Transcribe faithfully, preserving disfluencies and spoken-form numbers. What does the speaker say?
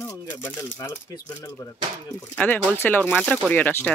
ಹಂಗೆ ಬಂಡಲ್, ನಾಲ್ಕು piece bundle ಬರುತ್ತೆ, ಹಂಗೆ ಕೊಡ್ತೀವಿ. ಅದೇ ಹೋಲ್ಸೇಲ್ ಅವ್ರಿಗೆ ಮಾತ್ರ ಕೊರಿಯರ್ ಅಷ್ಟೇ.